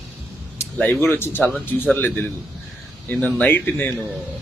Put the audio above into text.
Live కూడా వచ్చి చాలా మంది చూసారో లేదు తెలీదు. నిన్న నైట్ నేను